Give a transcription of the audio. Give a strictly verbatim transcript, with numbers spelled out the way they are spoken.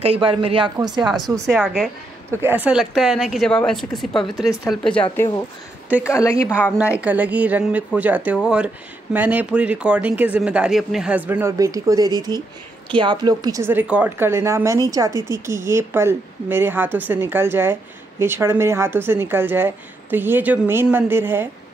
कई बार मेरी आंखों से आंसू से आ गए। तो ऐसा लगता है ना कि जब आप ऐसे किसी पवित्र स्थल पे जाते हो तो एक अलग ही भावना, एक अलग ही रंग में खो जाते हो। और मैंने पूरी रिकॉर्डिंग की ज़िम्मेदारी अपने हस्बैंड और बेटी को दे दी थी कि आप लोग पीछे से रिकॉर्ड कर लेना। मैं नहीं चाहती थी कि ये पल मेरे हाथों से निकल जाए, ये क्षण मेरे हाथों से निकल जाए। तो ये जो मेन मंदिर है।